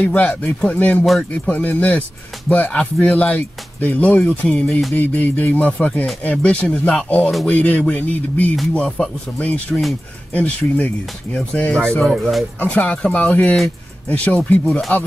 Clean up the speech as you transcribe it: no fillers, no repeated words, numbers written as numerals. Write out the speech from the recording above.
Rap, they putting in work, they putting in this, but I feel like they loyalty and they motherfucking ambition is not all the way there where it need to be if you want to fuck with some mainstream industry niggas. You know what I'm saying? Right, so right. I'm trying to come out here and show people the other